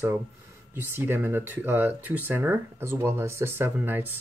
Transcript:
So you see them in the two center, as well as the Seven Knights.